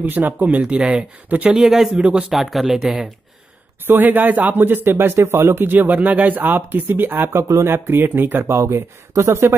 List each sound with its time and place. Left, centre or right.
0.0 s speech: right
0.6 s speech: centre
1.6 s speech: centre
2.0 s speech: centre
2.3 s speech: centre
3.8 s speech: right
5.7 s speech: right